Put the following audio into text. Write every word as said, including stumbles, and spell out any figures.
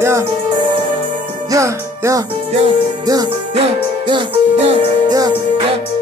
Yeah, yeah, yeah, yeah, yeah, yeah, yeah, yeah, yeah, yeah.